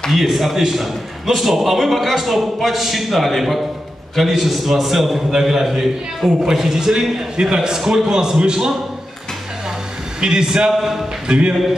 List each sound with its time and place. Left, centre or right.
0.1 s a man's voice: centre
10.2 s a man's voice: centre
10.8 s a man's voice: centre
11.2 s a man's voice: right